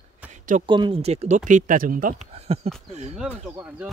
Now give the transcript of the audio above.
조금 이제 높이 있다 정도? 우리나라는 조금 안전.